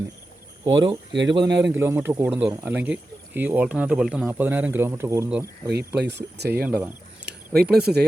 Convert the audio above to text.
ഓരോ 70,000 കിലോമീറ്റർ കൂടുന്തോറും അല്ലെങ്കിൽ ഈ alternator belt 40,000 kilometre കൂടുന്തോറും റീപ്ലേസ് ചെയ്യേണ്ടതാണ്. റീപ്ലേസ്.